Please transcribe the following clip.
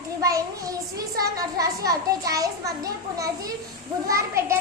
सावित्रीबाईंनी इसवी सन 1848 मध्ये पुण्यातील बुधवार पेठेत.